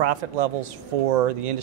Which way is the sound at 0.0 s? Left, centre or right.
Right.